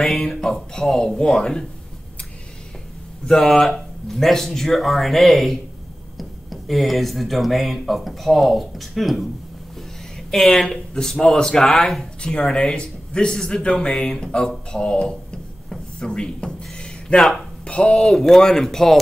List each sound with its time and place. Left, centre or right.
0.0 s speech: centre
3.3 s speech: centre
10.3 s a man's voice: centre
14.7 s drawer open or close: centre
16.7 s a sound: centre
17.6 s a man's voice: left
18.0 s speech: centre